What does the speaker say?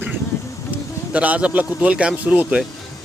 तर आज आपला कुतूहल कॅम्प सुरू होतोय.